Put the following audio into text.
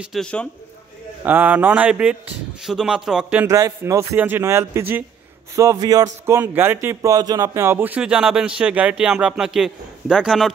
Registration, non hybrid, শুধুমাত্র octane drive, no CNG, no LPG. So viewers, কোন গাড়িটি প্রয়োজন আপনি অবশ্যই জানাবেন, সে গাড়িটি আমরা আপনাকে দেখানোর।